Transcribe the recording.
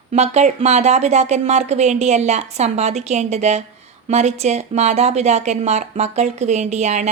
മക്കൾ മാതാപിതാക്കന്മാർക്ക് വേണ്ടിയല്ല സമ്പാദിക്കേണ്ടത്, മറിച്ച് മാതാപിതാക്കന്മാർ മക്കൾക്ക് വേണ്ടിയാണ്.